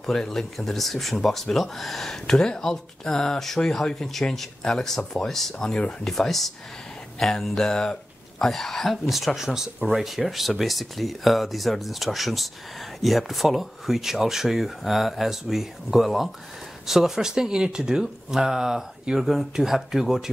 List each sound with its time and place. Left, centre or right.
0.0 s speech: centre